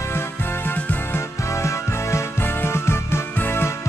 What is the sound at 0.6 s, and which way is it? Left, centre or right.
Music, left.